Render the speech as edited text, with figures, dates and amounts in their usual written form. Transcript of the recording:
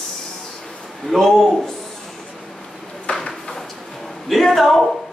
Close. Do you know?